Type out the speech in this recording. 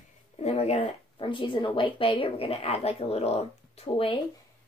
And then we're going to, from She's an Awake Baby, we're going to add like a little toy.